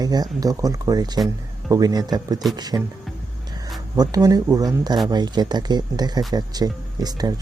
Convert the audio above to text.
জায়গা দখল করেছেন অভিনেতা প্রতীক সেন। বর্তমানে উড়ান ধারাবাহিকে তাকে দেখা যাচ্ছে স্টার।